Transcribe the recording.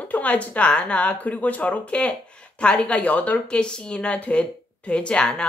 통통하지도 않아. 그리고 저렇게 다리가 8개씩이나 되지 않아.